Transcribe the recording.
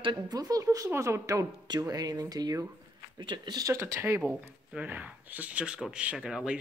Don't do anything to you. It's just a table. Just go check it out, ladies.